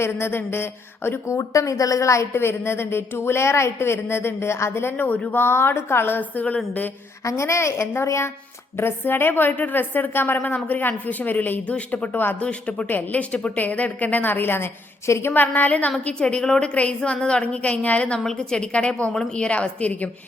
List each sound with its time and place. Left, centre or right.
0.0 s a woman's voice: left
1.4 s a woman's voice: left
7.3 s a woman's voice: left
15.3 s a woman's voice: left